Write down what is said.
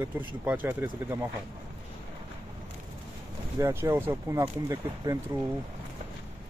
Și după aceea trebuie să le dăm afară. De aceea o să pun acum decât pentru.